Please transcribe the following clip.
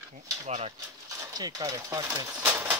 Vă arăt. Cei care faceți.